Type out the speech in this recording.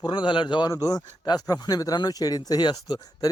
पूर्ण झाल्यावर जवान होतो, त्याचप्रमाणे मित्रांनो शेळींचंही असतो. तरी.